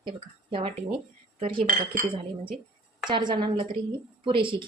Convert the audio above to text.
हे बघा या वाटीने. तर हे बघा किती झाले, म्हणजे 4 जणांना तरी ही पुरेशी.